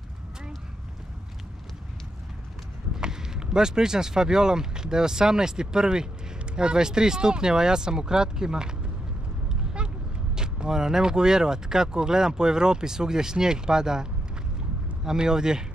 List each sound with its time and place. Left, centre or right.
3.0 s speech: centre
9.8 s a sound: centre
10.3 s speech: centre
15.0 s speech: centre